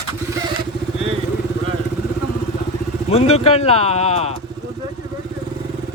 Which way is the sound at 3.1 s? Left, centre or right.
Left.